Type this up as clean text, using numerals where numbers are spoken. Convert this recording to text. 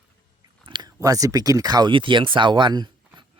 ว่าสิไปกินข้าวอยู่เถียงสาววัน